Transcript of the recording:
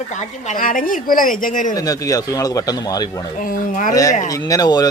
അടങ്ങിയിരിക്കൂല വെച്ചെങ്കിലും. നിങ്ങൾക്ക് ഈ അസുഖങ്ങളൊക്കെ പെട്ടെന്ന് മാറി പോണത്. മാറൂല. ഇങ്ങനെ ഓരോ.